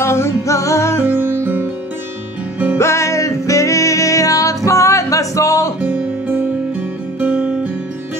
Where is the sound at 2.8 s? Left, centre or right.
Left.